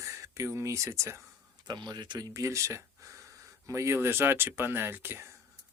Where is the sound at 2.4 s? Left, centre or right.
Right.